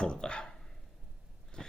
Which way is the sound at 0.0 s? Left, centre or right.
Centre.